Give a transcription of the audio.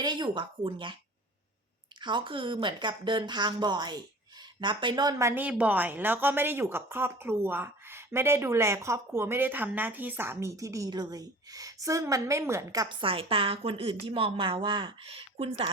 ได้อยู่กับคุณไง เขาคือเหมือนกับเดินทางบ่อย นะไปโน่นมานี่บ่อย แล้วก็ไม่ได้อยู่กับครอบครัว ไม่ได้ดูแลครอบครัวไม่ได้ทำหน้าที่สามีที่ดีเลย ซึ่งมันไม่เหมือนกับสายตาคนอื่นที่มองมาว่า คุณสา